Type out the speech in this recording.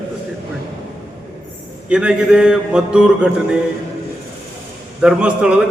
Statement ಏನಾಗಿದೆ? ಮದ್ದೂರು ಘಟನೆ, ಧರ್ಮಸ್ಥಳದ.